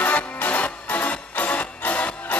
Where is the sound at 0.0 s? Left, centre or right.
Left.